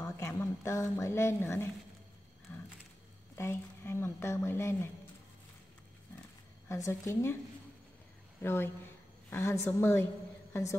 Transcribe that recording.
Có cả mầm tơ mới lên nữa này. Đây, hai mầm tơ mới lên này. Hình số 9 nhé. Rồi, hình số 10. Hình số